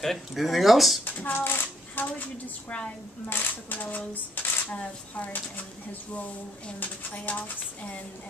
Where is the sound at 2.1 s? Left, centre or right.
Left.